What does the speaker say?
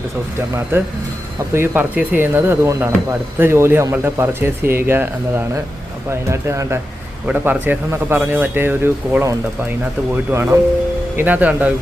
സോഫ്റ്റ്വെയറിനകത്ത്. അപ്പോൾ ഈ പർച്ചേസ് ചെയ്യുന്നത് അതുകൊണ്ടാണ്. അപ്പോൾ അടുത്ത ജോലി നമ്മളുടെ പർച്ചേസ് ചെയ്യുക എന്നതാണ്. അപ്പോൾ അതിനകത്ത് കണ്ട ഇവിടെ പർച്ചേസ് എന്നൊക്കെ പറഞ്ഞ് മറ്റേ ഒരു കോളമുണ്ട്. അപ്പോൾ അതിനകത്ത് പോയിട്ട് വേണം. ഇതിനകത്ത് കണ്ടോ,